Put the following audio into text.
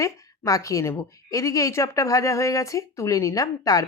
মাখিয়ে নেব। এদিকে এই চপটা ভাজা হয়ে গেছে, তুলে নিলাম। তার।